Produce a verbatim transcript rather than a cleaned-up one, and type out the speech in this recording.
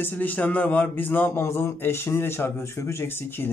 Kesirli işlemler var. Biz ne yapmamız lazım? Eşleniğiyle çarpıyoruz. Kök üç eksi iki ile.